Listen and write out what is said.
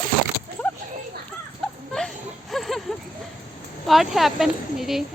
What happen Miri?